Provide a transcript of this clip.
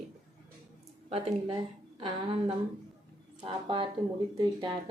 பார்த்தீங்களா, ஆனந்தம் சாப்பாட்டு முடித்து விட்டார்கள்.